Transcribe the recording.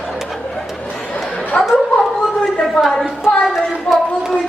А ну поаплодуйте парі, файно їм поаплодуйте.